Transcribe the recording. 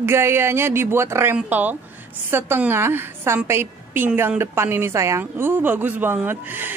Gayanya dibuat rempel setengah sampai pinggang depan ini sayang. Bagus banget.